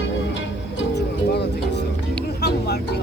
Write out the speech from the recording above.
하면 말지.